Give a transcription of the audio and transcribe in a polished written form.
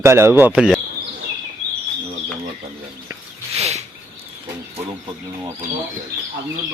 അത് കുഴപ്പമില്ല. 30, 33, 40.